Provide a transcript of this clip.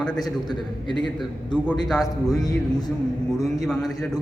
আমাদের দেশে ঢুকতে দেবেন। এদিকে 2 কোটি প্লাস রোহিঙ্গি, মুসলিম রোহিঙ্গি বাংলাদেশিরা।